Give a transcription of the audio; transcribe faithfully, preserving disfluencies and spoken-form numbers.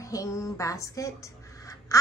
Hanging basket.